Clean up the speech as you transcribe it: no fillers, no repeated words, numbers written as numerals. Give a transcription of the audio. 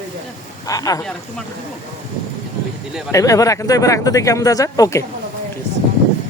এবার রাখেন তো, এবার রাখেন তো, দেখি কেমন দেখা যায়। ওকে।